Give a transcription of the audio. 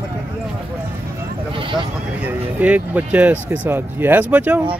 एक बच्चा है इसके साथ। ये है बच्चा?